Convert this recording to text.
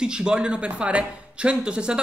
Ci vogliono per fare 164.